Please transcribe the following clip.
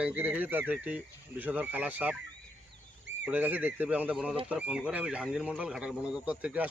ট্যাঙ্কি রেখেছি, তাতে একটি বিষধর কালা সাপ পড়ে গেছে। দেখতে পেয়ে আমাদের বন দপ্তরে ফোন করে। আমি জাহাঙ্গীর মন্ডল, ঘাটাল বন দপ্তর থেকে।